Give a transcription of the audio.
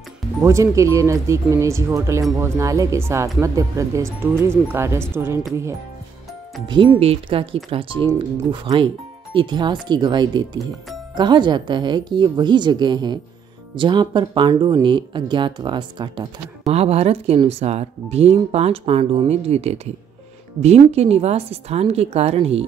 भोजन के लिए नज़दीक में निजी होटल एवं भोजनालय के साथ मध्य प्रदेश टूरिज्म का रेस्टोरेंट भी है। भीमबेटका की प्राचीन गुफाएं इतिहास की गवाही देती है। कहा जाता है कि ये वही जगह है जहां पर पांडवों ने अज्ञातवास काटा था। महाभारत के अनुसार भीम 5 पांडवों में द्वितीय थे। भीम के निवास स्थान के कारण ही